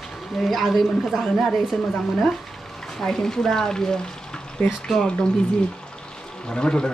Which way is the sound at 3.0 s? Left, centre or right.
Centre.